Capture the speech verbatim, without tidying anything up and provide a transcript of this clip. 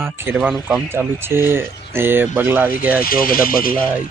ખેડવાનું કામ ચાલુ છે. એ બગલા આવી ગયા, જો બધા બગલા.